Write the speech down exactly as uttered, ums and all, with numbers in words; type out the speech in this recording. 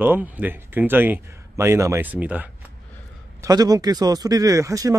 네, 굉장히 많이 남아 있습니다. 차주분께서 수리를 하실